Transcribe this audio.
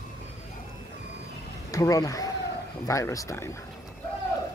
Corona virus time.